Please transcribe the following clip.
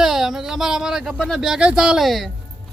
અમે અમારા ગબ્બરના બેગે ચાલે.